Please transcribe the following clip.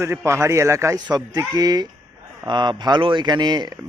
পাহাড়ি এলাকায় সবথেকে ভালো এখানে।